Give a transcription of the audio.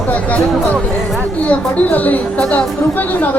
ಕಾರ್ಯಕ್ರಮ ಮಡಿಲಲ್ಲಿ ಸದಾ ಕೃಪೆಗೆ.